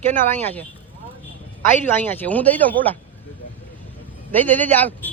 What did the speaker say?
Scanner અહીંયા છે, આવી રહ્યું, અહીંયા છે. હું દઈ દઉં બોલા, દઈ દે, દઈ દે હાલ.